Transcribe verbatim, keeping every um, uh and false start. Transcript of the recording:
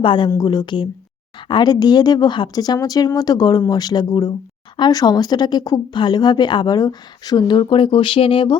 বাদামগুলোকে। আর দিয়ে দেবো হাফ চা চামচের মতো গরম মশলা গুঁড়ো। আর সমস্তটাকে খুব ভালোভাবে আবারও সুন্দর করে কষিয়ে নেব।